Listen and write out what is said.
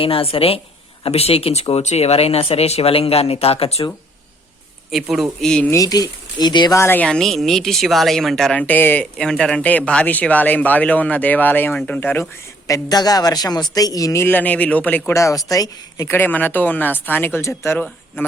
అయినా సరే అభిషేకించుకోవచ్చు, ఎవరైనా సరే శివలింగాన్ని తాకచ్చు. ఇప్పుడు ఈ దేవాలయాన్ని నీటి శివాలయం అంటారు. అంటే ఏమంటారంటే బావి శివాలయం, బావిలో ఉన్న దేవాలయం అంటుంటారు. పెద్దగా వర్షం వస్తే ఈ నీళ్ళు అనేవి లోపలికి కూడా వస్తాయి. ఇక్కడే మనతో ఉన్న స్థానికులు చెప్తారు.